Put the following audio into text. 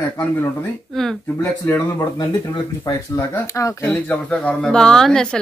ఎకానమీలో ఉంటుంది. XXX 700 పడుతుందండి. XXX నుంచి 5XL దాకా, L నుంచి XXL దాకా 650. బాగుంది అసలు.